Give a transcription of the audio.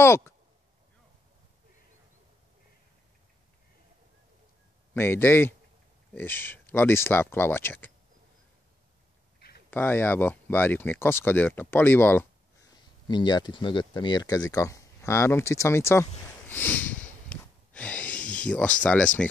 Mayday és Ladislav Klavacek. Pályába várjuk még Kaszkadőrt a Palival. Mindjárt itt mögöttem érkezik a három cicamica. Aztán lesz még.